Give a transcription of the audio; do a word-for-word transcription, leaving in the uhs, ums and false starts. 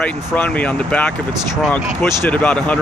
Right in front of me on the back of its trunk, pushed it about a hundred.